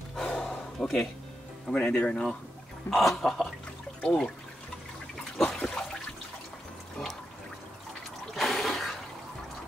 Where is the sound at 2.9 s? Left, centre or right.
Centre.